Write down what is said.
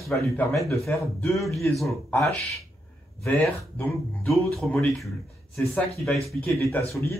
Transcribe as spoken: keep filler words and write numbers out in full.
Qui va lui permettre de faire deux liaisons H vers donc d'autres molécules. C'est ça qui va expliquer l'état solide.